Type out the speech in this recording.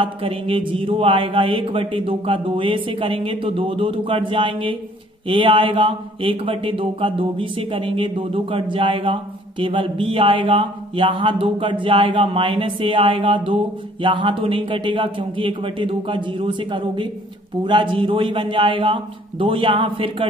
करेंगे 0 आएगा, 1/2 का 2a से करेंगे तो 2 2 तो कट जाएंगे, ए आएगा, 1/2 का 2b से करेंगे 2 2 कट जाएगा, केवल b आएगा, यहाँ 2 कट जाएगा, माइनस ए आएगा 2, यहाँ तो नहीं कटेगा क्योंकि 1/2 का 0 से करोगे पूरा 0 ही बन जाएगा, 2 यहाँ फिर कट।